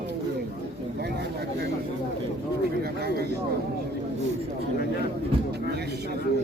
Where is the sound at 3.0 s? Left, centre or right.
Right.